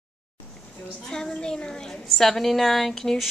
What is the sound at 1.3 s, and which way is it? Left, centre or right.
A woman's voice, centre.